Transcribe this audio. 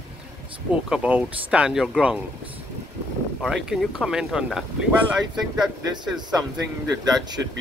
Spoke about stand your grounds. All right, can you comment on that, please? Well, I think that this is something that should be